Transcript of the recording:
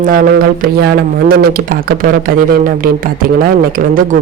நான் உங்கள் பிரியா. நம்ம வந்து இன்றைக்கி பார்க்க போகிற பதிவு என்ன அப்படின்னு பார்த்தீங்கன்னா, இன்றைக்கி வந்து